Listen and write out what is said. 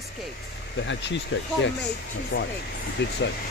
Cheesecakes. They had cheesecakes, yes. Homemade That's right. You did say.